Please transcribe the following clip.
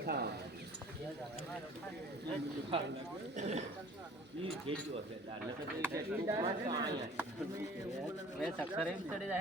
ઈ ભેજ્યો છે. નકર તો ઈ.